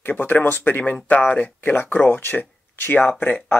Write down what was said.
che potremo sperimentare che la croce ci apre a